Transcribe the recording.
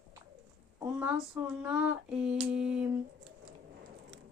Ondan sonra.